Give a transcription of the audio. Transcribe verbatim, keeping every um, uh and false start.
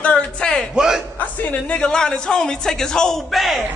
Third tag. What? I seen a nigga line his homie take his whole bag.